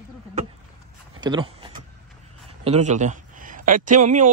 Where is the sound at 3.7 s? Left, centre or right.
Right.